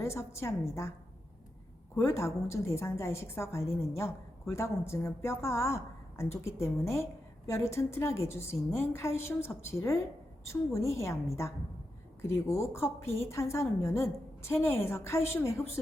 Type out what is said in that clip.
섭취합니다. 골다공증 대상자의 식사 관리는요. 골다공증은 뼈가 안 좋기 때문에 뼈를 튼튼하게 해줄 수 있는 칼슘 섭취를 충분히 해야 합니다. 그리고 커피, 탄산음료는 체내에서 칼슘의 흡수